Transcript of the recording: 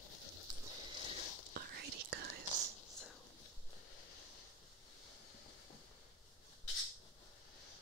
Alrighty, guys, so.